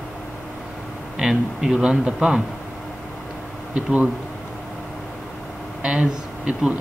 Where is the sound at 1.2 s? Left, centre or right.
Centre.